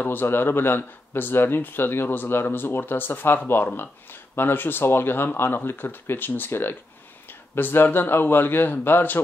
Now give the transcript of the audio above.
Ro'zalari bilan bizlarning tutadigan ro'zalarimizni o'rtasida farq bormi? Mana shu savolga ham aniqlik kiritib ketishimiz kerak. Bizlardan avvalgi barcha